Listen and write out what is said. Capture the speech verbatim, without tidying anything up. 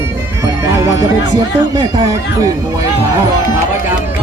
ไม่ว่าจะเป็นเสียงตุ้งแม่แตก แฟนมวยขาจรขาประจำ